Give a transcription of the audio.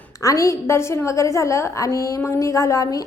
आणि दर्शन वगैरे झालं आणि मग निघालो आम्ही.